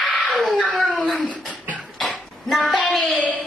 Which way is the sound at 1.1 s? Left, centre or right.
Left.